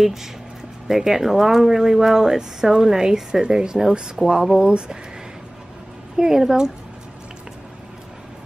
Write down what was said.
They're getting along really well. It's so nice that there's no squabbles. Here, Annabelle.